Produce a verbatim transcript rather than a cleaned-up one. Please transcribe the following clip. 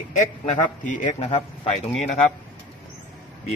X นะครับ T X นะครับ ใส่ตรงนี้นะครับ